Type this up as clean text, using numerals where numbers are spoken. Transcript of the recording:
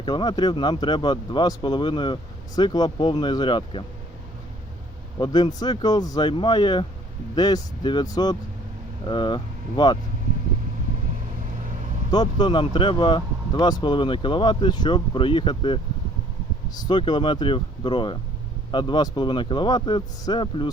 Кілометрів нам треба 2,5 цикла повної зарядки. Один цикл займає десь 900 Вт. Тобто нам треба 2,5 кВт, щоб проїхати 100 км дороги. А 2,5 кВт — це плюс.